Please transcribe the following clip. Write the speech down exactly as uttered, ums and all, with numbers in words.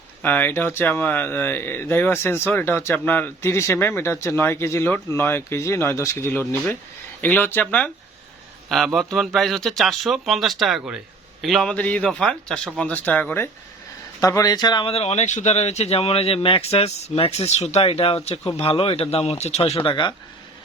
আহ, এটা হচ্ছে আমার ডাইভা সেন্সর, এটা হচ্ছে আপনার তিরিশ এম এম, এটা হচ্ছে নয় কেজি লোড, নয় কেজি নয় দশ কেজি লোড নেবে। এগুলো হচ্ছে আপনার আহ, বর্তমান প্রাইস হচ্ছে চারশো পঞ্চাশ টাকা করে। এগুলো আমাদের ঈদ অফার, চারশো পঞ্চাশ টাকা করে। তারপর এছাড়া আমাদের অনেক সুতা রয়েছে, যেমন এই যে ম্যাক্সেস ম্যাক্সেস সুতা, এটা হচ্ছে খুব ভালো, এটার দাম হচ্ছে ছয়শো টাকা।